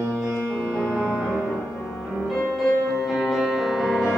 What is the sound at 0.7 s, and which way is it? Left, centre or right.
Music, left.